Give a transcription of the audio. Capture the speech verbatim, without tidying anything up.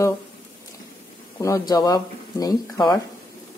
কোনো জবাব নেই খাওয়ার।